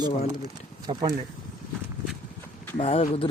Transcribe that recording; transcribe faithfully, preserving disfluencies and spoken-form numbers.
చెప్పండి. బాగా కుదురు.